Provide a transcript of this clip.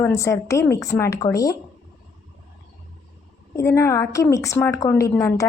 ಒಂದು ಸರ್ತಿ ಮಿಕ್ಸ್ ಮಾಡ್ಕೊಳ್ಳಿ. ಇದನ್ನು ಹಾಕಿ ಮಿಕ್ಸ್ ಮಾಡ್ಕೊಂಡಿದ ನಂತರ.